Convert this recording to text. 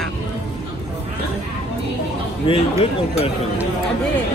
You did good confession. I did.